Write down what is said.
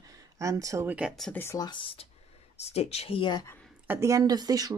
until we get to this last stitch here. At the end of this